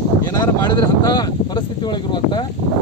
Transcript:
ಏನಾರು ಮಾಡಿದ್ರೆ ಅಂತ ಪರಿಸ್ಥಿತಿ ಒಳಗಿರುವಂಥ.